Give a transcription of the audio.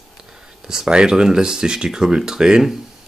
Des Weiteren lässt sich die Kurbel drehen.